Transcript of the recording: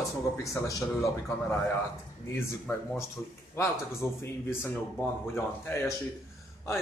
Megapixeles előlapi kameráját nézzük meg most, hogy váltakozó fényviszonyokban hogyan teljesít.